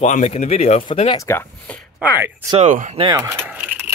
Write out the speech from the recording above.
While I'm making the video for the next guy. All right, so now